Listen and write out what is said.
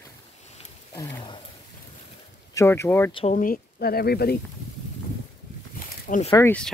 George Ward told me that everybody on Furry's